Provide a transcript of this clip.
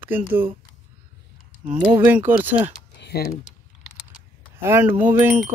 কিন্তু মুভিং করছে, hand moving.